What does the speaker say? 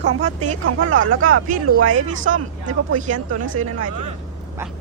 ของพ่อติ๊กของพ่อหลอดแล้วก็พี่หลวยพี่ส้มในพ่อปุ๋ยเขียนตัวหนังสือหน่อยๆทีไป